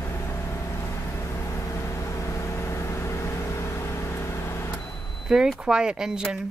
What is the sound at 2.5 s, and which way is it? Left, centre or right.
Vehicle, left.